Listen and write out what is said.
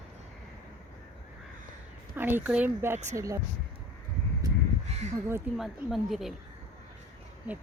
आणि इकडे बॅक साईडला भगवती माता मंदिर आहे. हे.